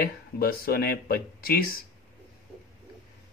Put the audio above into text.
225.